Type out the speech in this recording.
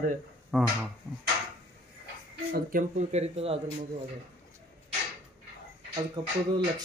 ಹಾಂ ಹಾಂ. ಅದು ಕೆಂಪು ಕರಿತದ, ಅದ್ರ ಮಗು ಅದೇ. ಅದು ಕಪ್ಪುದು.